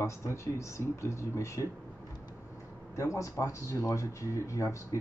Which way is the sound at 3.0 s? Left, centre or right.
Left.